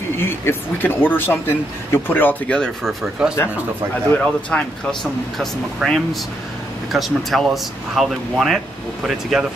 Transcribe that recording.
If we can order something, you'll put it all together for a customer and stuff like that. I do it all the time. Custom aquariums. The customer tell us how they want it. We'll put it together.